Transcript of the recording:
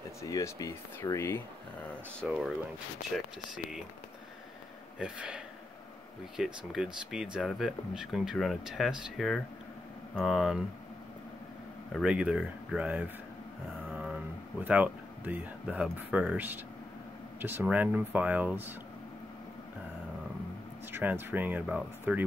It's a USB 3, so we're going to check to see if we get some good speeds out of it. I'm just going to run a test here on a regular drive without the hub first. Just some random files. It's transferring at about 30.